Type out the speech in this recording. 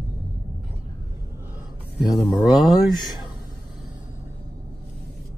Yeah, the Mirage.